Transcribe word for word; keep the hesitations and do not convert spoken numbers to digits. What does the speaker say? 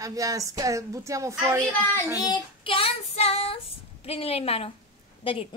Buttiamo fuori. Arriva le Kansas. Prendila in mano. Da dietro.